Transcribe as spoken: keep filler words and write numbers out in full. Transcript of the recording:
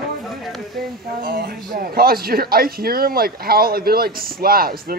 Cause you're, I hear him like how like they're like slaps. They're